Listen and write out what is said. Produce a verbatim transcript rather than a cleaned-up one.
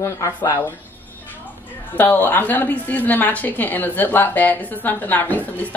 Our flour. So I'm gonna be seasoning my chicken in a Ziploc bag. This is something I recently started.